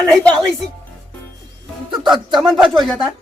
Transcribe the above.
નહીં બાલી સી. તો ચમન પાછો જતા.